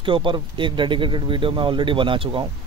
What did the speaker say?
के ऊपर एक डेडिकेटेड वीडियो मैं ऑलरेडी बना चुका हूँ।